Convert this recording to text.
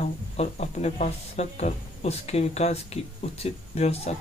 और अपने पास रखकर उसके विकास की उचित व्यवस्था।